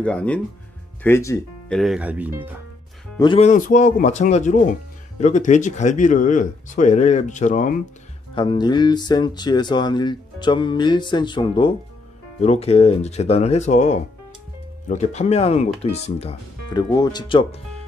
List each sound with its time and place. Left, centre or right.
0.0 s speech: centre
1.8 s speech: centre
3.2 s speech: left
8.4 s speech: centre